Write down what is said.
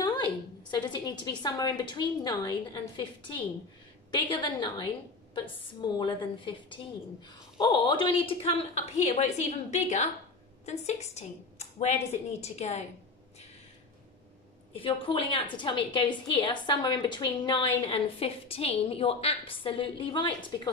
9. So does it need to be somewhere in between 9 and 15? Bigger than 9, but smaller than 15. Or do I need to come up here where it's even bigger than 16? Where does it need to go? If you're calling out to tell me it goes here, somewhere in between 9 and 15, you're absolutely right, because